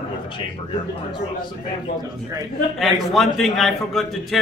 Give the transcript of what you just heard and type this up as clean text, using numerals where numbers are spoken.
with the chamber here in Warren as well. So thank you. Great. And one thing I forgot to tell.